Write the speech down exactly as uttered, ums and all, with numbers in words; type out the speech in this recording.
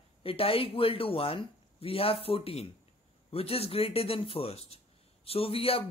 At I equal to one, we have fourteen, which is greater than first. So we